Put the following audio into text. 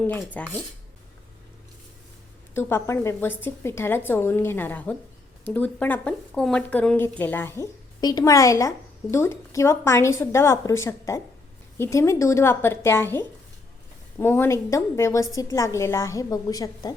घ्यायचं आहे. तूप आपण व्यवस्थित पिठाला चोळून घेणार आहोत. दूध पण आपण कोमट करून घेतलेलं आहे. पीठ मळायला दूध किंवा पाणीसुद्धा वापरू शकतात. इथे मी दूध वापरते आहे. मोहन एकदम व्यवस्थित लागलेला आहे, बघू शकतात.